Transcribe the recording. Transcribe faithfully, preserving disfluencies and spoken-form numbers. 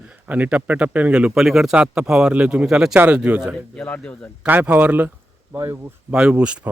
आणि टप्प्याटप्प्याने गेलो. पलीकडचं आत्ता फवारलंय तुम्ही, त्याला चारच दिवस झाले. याला आठ दिवस झाले. काय फवारलं? बायोबूस्ट. बायोबूस्ट.